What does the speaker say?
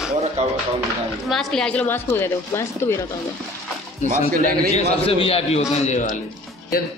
और रखा हुआ काम। मास्क ले आए, चलो मास्क दे दो, मास्क तो मेरा काम है। मास्क लेंगे नहीं, सबसे VIP होते हैं ये वाले। ये।